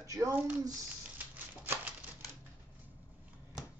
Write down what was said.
Jones.